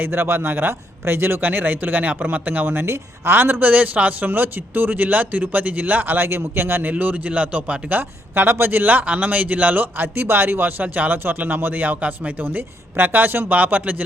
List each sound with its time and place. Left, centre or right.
0.0 s a man's voice: right
6.9 s a man's voice: right